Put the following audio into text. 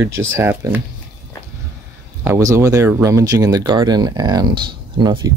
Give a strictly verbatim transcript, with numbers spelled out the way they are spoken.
Just happened. I was over there rummaging in the garden, and I don't know if you